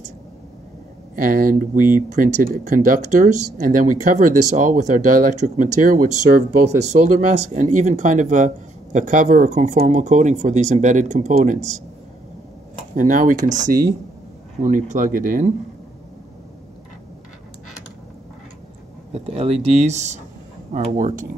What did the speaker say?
And we printed conductors, and then we covered this all with our dielectric material, which served both as solder mask and even kind of a cover or conformal coating for these embedded components. And now we can see when we plug it in that the LEDs are working.